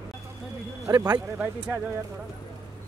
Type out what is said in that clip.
अरे भाई, अरे भाई पीछे आ जाओ यार थोड़ा।